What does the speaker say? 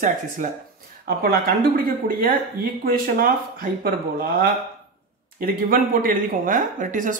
ஆக்சிஸில். அப்போ நான் கண்டுபிடிக்கக்கூடிய equation of hyperbola, இது கிவன் போட்டு எழுதிக்கோங்க. வெர்டிசஸ்.